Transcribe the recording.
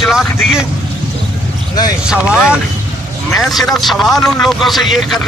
लाख दिए? नहीं। सवाल, मैं सिर्फ सवाल उन लोगों से ये करने।